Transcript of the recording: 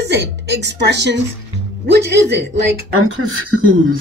Is it expressions? Which is it? Like, I'm confused.